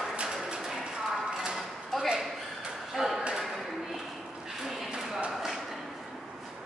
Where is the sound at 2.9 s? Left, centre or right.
Centre.